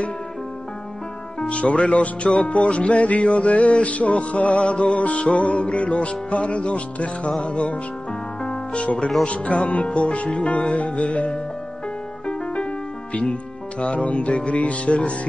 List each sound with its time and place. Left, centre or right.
1.4 s music: left
13.1 s speech: left
14.0 s music: left